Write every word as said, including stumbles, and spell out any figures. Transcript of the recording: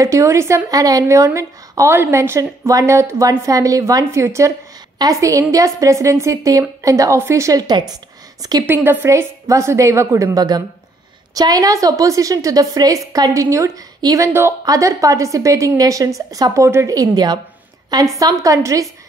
Tourism and Environment all mention One Earth, One Family, One Future as the India's presidency theme in the official text, skipping the phrase Vasudhaiva Kutumbakam. China's opposition to the phrase continued even though other participating nations supported India, and some countries